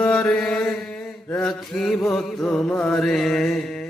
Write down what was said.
রাখিব তোমারে।